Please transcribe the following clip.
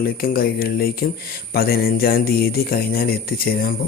കൈകളിലേക്കും 15-ാം തീയതി കഴിഞ്ഞാൽ എത്തിച്ചേരാൻ പോകും.